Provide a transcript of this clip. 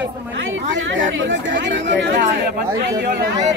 1200 கேக்குறாங்க.